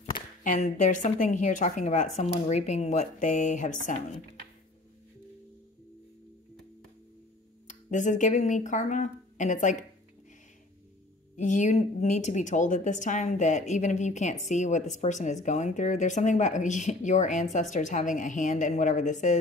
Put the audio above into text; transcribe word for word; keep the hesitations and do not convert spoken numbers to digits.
And there's something here talking about someone reaping what they have sown. This is giving me karma, and it's like you need to be told at this time that even if you can't see what this person is going through, there's something about your ancestors having a hand in whatever this is.